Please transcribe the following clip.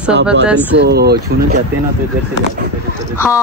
बादल को छूना चाहते हैं ना तो इधर से जाके। हाँ।